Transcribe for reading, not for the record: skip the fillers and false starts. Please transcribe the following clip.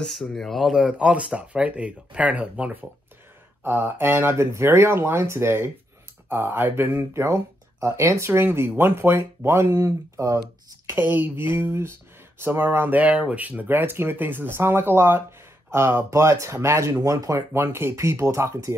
And you know, all the stuff, right? There you go. Parenthood, wonderful. And I've been very online today. I've been, you know, answering the 1.1 K views, somewhere around there, which in the grand scheme of things doesn't sound like a lot. But imagine 1.1K people talking to you.